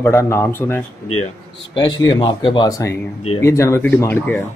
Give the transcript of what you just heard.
बड़ा नाम सुना है। जी हाँ। स्पेशली हम आपके पास आए हैं। जी। ये जानवर की डिमांड क्या है?